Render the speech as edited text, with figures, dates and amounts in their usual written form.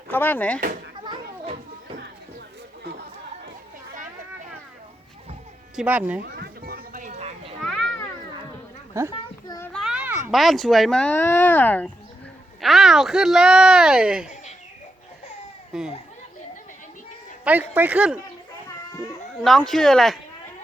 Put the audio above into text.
เข้าบ้านไหน ที่บ้านไหน ฮะ บ้านสวยมาก อ้าว ขึ้นเลย นี่ ไปขึ้น น้องชื่ออะไร